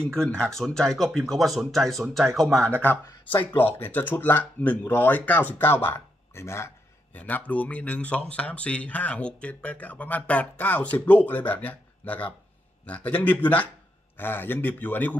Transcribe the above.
ยิ่งขึ้น หากสนใจก็พิมพ์คำว่าสนใจสนใจเข้ามานะครับไส้กรอกเนี่ยจะชุดละ 199 บาทเห็นไหมฮะเนี่ยนับดูมี 1 2 3 4 5 6 7 8 9 ประมาณ 8 9 10 ลูกอะไรแบบนี้นะครับนะแต่ยังดิบอยู่นะ ยังดิบอยู่อันนี้